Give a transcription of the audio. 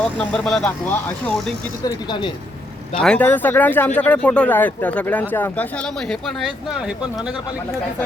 Number मला दाखवा. असे होर्डिंग कितीतरी ठिकाणी आहेत. आणि त्याच्या सगळ्यांचे आमच्याकडे फोटोज आहेत त्या सगळ्यांच्या. कशाला मग? हे पण आहेच ना, हे पण महानगरपालिकेच्या.